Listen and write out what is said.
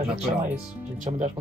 A gente chama isso. A gente chama de